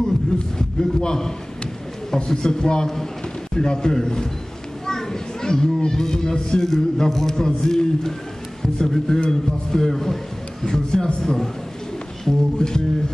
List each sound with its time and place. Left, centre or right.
0.6 s a man's voice: centre
12.3 s a man's voice: centre